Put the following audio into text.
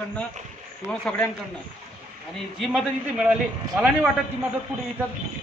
किंवा सगळ्यांकडनं. आणि जी मदत इथे मिळाली, मला नाही वाटत ती मदत कुठे इथं.